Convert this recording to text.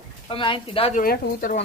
અમે અહીંથી દાદરો હેઠું ઉતરવાનું.